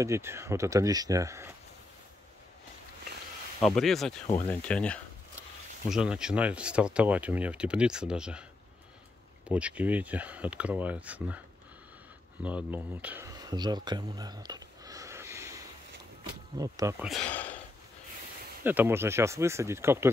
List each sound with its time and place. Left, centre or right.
0.0 s speech: centre
3.6 s speech: centre
9.5 s speech: centre
12.4 s speech: centre
18.6 s speech: centre